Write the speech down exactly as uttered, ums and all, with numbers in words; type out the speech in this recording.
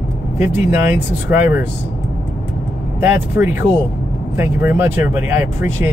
fifty-nine subscribers. That's pretty cool. Thank you very much, everybody. I appreciate